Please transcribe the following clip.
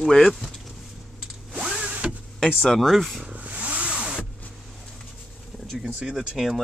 With a sunroof. As you can see, the tan